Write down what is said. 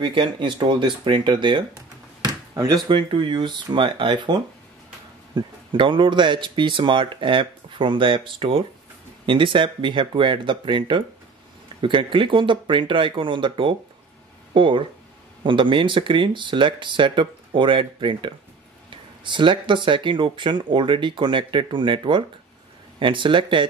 We can install this printer there. I'm just going to use my iPhone. Download the HP Smart app from the App Store. In this app, we have to add the printer. You can click on the printer icon on the top, or on the main screen, select Setup or Add Printer. Select the second option, already connected to network, and select